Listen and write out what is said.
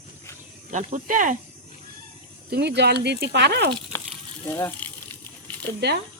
জল ফুটতে তুমি জল দিতে পারো? হ্যাঁ। তো দাও।